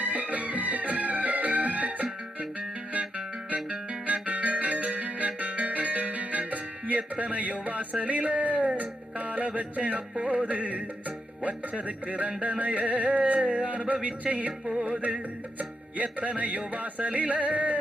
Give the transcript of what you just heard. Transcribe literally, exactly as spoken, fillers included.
எத்தனையோ வாசலில கால வச்சேன் அப்போது, வச்சதுக்கு தண்டனைய அனுபவிச்சேன் இப்போது. எத்தனையோ வாசலில.